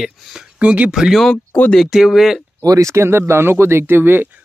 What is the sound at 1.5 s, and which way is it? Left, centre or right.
Speech, left.